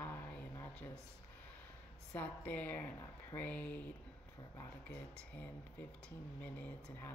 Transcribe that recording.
And I just sat there and I prayed for about a good 10, 15 minutes and had